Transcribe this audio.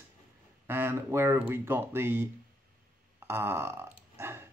And where have we got the...